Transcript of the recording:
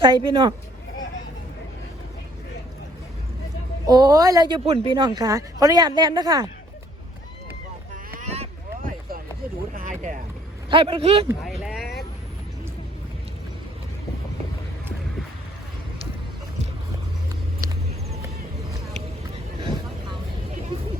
ใส่พี่น้อง โอ้ย แล้วอยู่ปุ่นพี่น้องค่ะ ขออนุญาตแล่นนะคะ โอ้ย ตอนนี้คือดูทายแท้ ไทยมันขึ้น ไปแล้ว